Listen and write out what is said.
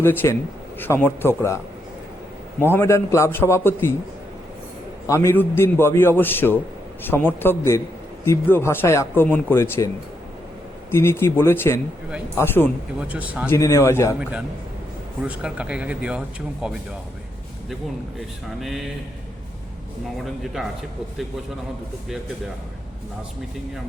তুলেছেন সমর্থকরা। মোহামেডান ক্লাব সভাপতি আমিরুদ্দিন ববি অবশ্য সমর্থকদের তীব্র ভাষায় আক্রমণ করেছেন। তিনি কি বলেছেন, আসুন এবছর জেনে নেওয়া যাক। মোহামেডান পুরস্কার কাকে কাকে দেওয়া হচ্ছে এবং কবে দেওয়া হবে? দেখুন, এই সানে মোহামেডান যেটা আছে, প্রত্যেক বছর আমার দুটো প্লেয়ারকে দেওয়া হয়। লাস্ট মিটিংয়ে।